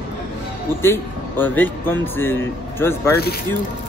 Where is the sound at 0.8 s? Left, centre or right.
Centre.